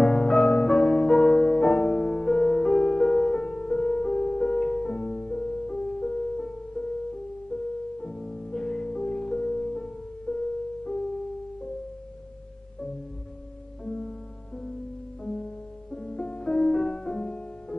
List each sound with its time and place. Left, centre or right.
0.0 s music: centre
8.0 s music: centre
13.8 s music: left
15.2 s music: left